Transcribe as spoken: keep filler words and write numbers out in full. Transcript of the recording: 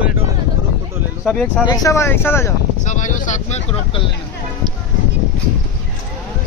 सब एक साथ। एक साथ एक साथ आ जाओ। सब आ जाओ साथ में, क्रॉप कर लेना।